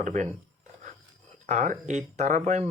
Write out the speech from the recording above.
পারবেন। আর এই তারাবাইম।